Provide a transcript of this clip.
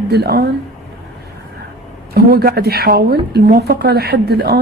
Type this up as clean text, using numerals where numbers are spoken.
الآن هو قاعد يحاول الموافقة لحد الآن.